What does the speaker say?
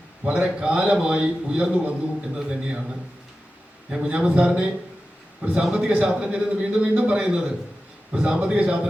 വളരെ കാലമായി ഉയർന്നു വന്നു എന്നത് തന്നെയാണ്. ഞാൻ കുഞ്ഞാമ സാറിനെ ഒരു സാമ്പത്തിക ശാസ്ത്രജ്ഞനെന്ന് വീണ്ടും വീണ്ടും പറയുന്നത്, ഒരു സാമ്പത്തിക ശാസ്ത്ര.